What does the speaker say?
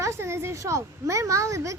Просто не зайшов. Ми мали.